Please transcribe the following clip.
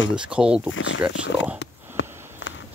Of this cold stretch though.